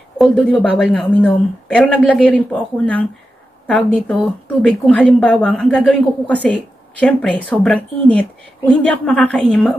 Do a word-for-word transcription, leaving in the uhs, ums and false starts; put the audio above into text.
Although, di ba bawal nga uminom. Pero naglagay rin po ako ng tawag nito, tubig. Kung halimbawa, ang gagawin ko ko kasi, syempre, sobrang init. Kung hindi ako makakainom,